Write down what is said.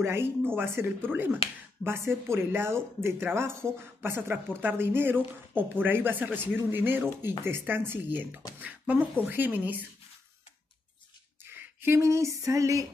Ahí no va a ser el problema, va a ser por el lado de trabajo, vas a transportar dinero o por ahí vas a recibir un dinero y te están siguiendo. Vamos con Géminis. Géminis sale.